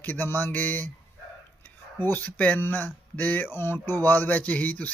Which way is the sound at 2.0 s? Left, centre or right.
Left.